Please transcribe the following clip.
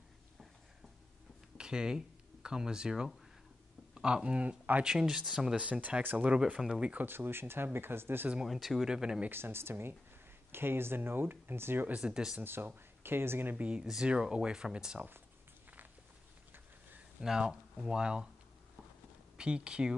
K comma 0. I changed some of the syntax a little bit from the LeetCode solution tab because this is more intuitive and it makes sense to me. K is the node and 0 is the distance, so K is going to be 0 away from itself. Now, while PQ